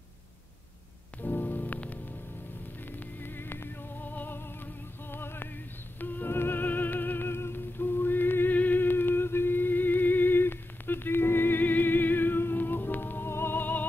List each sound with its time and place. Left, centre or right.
1.2 s music: left
3.2 s music: left